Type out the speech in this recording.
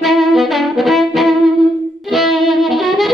(no speech)